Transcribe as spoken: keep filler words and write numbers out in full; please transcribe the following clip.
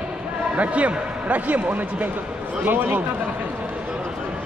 Рахим, Рахим, он на тебя идет. Повалить надо, Рахим.